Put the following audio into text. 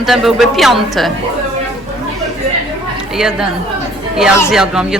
Ten byłby piąty. Jeden. Ja zjadłam.